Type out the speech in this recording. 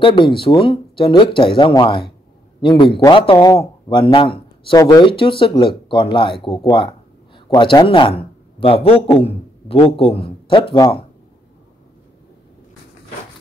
Cái bình xuống cho nước chảy ra ngoài, nhưng bình quá to và nặng so với chút sức lực còn lại của quạ. Quạ chán nản và vô cùng, vô cùng thất vọng.